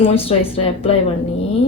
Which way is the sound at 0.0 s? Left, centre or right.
Centre.